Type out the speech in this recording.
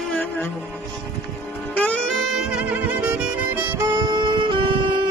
(no speech)